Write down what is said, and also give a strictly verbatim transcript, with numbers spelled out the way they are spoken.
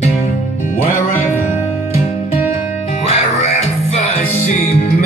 Wherever, wherever she.